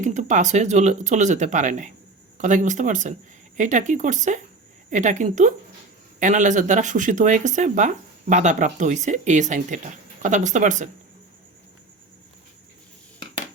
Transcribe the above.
কিন্তু পাস হয়ে চলে যেতে পারে না। কথা কি বুঝতে পারছেন? এটা কি করছে? এটা কিন্তু অ্যানালাইজার দ্বারা শোষিত হয়ে গেছে বা বাধাপ্রাপ্ত হয়েছে এ সাইন থেটা। কথা বুঝতে পারছেন?